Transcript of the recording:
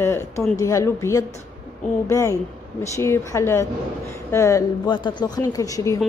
الطون ديالو بيض وباين، ماشي بحال البواطات الآخرين كنشريهم.